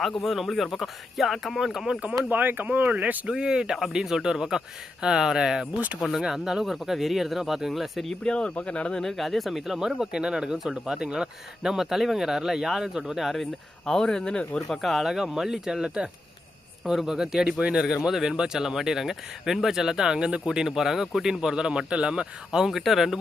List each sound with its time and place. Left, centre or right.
0.0 s speech: centre
2.3 s speech: right
3.3 s speech: centre
8.2 s speech: left
9.0 s speech: centre
13.2 s speech: centre; by 14.6 s left
14.8 s speech: centre
16.8 s speech: centre; by 22.6 s right
22.6 s speech: centre